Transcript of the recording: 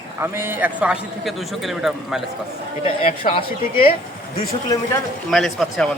আমি 180 থেকে 200 kilometre mileage পাচ্ছি। এটা 180 থেকে 200 কিলোমিটার মাইলেজ পাচ্ছে আমাদের।